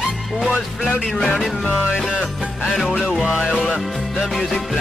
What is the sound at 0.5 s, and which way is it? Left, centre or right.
Speech, right.